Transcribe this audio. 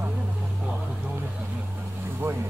すごいね。